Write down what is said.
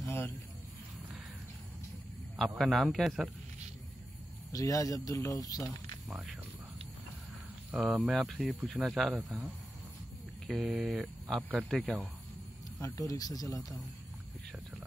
और आपका नाम क्या है सर? रियाज अब्दुल रऊफ शाह। माशाअल्लाह। मैं आपसे ये पूछना चाह रहा था कि आप करते क्या हो? ऑटो रिक्शा चलाता हूँ। रिक्शा चला।